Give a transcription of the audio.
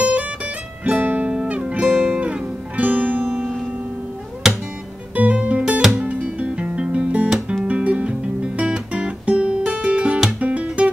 (no speech)